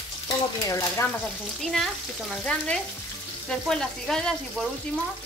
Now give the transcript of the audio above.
Pongo primero las gambas argentinas, que son más grandes, después las cigales y por último